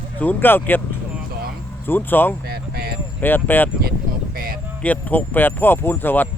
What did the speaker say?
097 2 02 88 88 768 768พ่อพูนสวัสดิ์